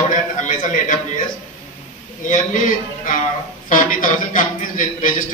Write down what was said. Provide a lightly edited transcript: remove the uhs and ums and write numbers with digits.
And Amazon AWS. Nearly 40,000 companies registered.